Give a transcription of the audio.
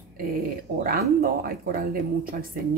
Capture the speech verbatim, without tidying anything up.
eh, orando, hay que orarle mucho al Señor.